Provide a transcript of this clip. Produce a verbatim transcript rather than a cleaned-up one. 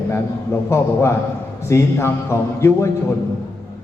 นั้นหลวงพ่อบอกว่าศีลธรรมของยุวชน